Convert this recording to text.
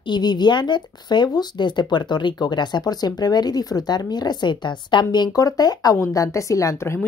Y Vivianet Febus desde Puerto Rico, gracias por siempre ver y disfrutar mis recetas. También corté abundante cilantro. Es muy